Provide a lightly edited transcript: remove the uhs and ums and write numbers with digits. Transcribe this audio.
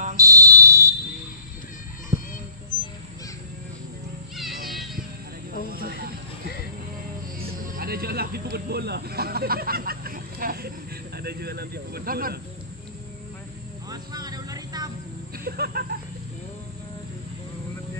Ada jual api pukul bola. Ada jual api pukul bola. Awas, Bang, ada ular hitam.